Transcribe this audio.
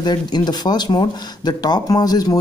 That in the first mode the top mass is moving.